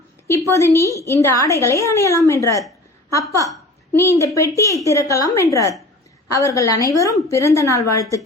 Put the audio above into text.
இப்போது நீ இந்த ஆடைகளை அணியலாம் என்றார். அப்பா, நீ இந்த பெட்டியை திறக்கலாம் என்றார். அவர்கள் அனைவரும் பிறந்த நாள் வாழ்த்து.